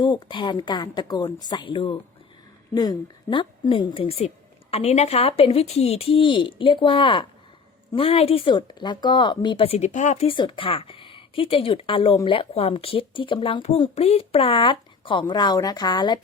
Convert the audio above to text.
ลูกแทนการตะโกนใส่ลูก 1. นับ1ถึง10 อันนี้นะคะเป็นวิธีที่เรียกว่า ง่ายที่สุดแล้วก็มีประสิทธิภาพที่สุดค่ะ ที่จะหยุดอารมณ์และความคิดที่กำลังพุ่งปรี๊ดปราดของเรานะคะและ